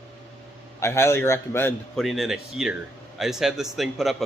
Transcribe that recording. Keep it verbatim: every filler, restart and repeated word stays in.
I highly recommend putting in a heater. I just had this thing put up a